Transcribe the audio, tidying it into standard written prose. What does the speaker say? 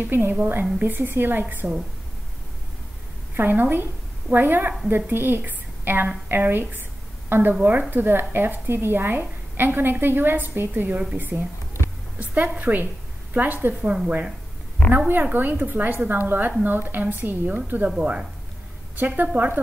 Enable and VCC like so. Finally, wire the TX and RX on the board to the FTDI and connect the USB to your PC. Step 3. Flash the firmware. Now we are going to flash the download NodeMCU to the board. Check the port.